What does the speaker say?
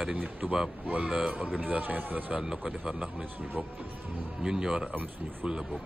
Ni tubaab wala organisation internationale na ko defar, ndax nañ suñu bopp. Ñun ñoo war a am suñu fulla bopp.